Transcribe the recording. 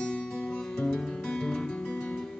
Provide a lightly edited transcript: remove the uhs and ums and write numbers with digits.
(no speech)